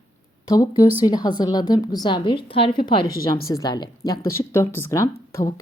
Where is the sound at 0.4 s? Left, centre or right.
Centre.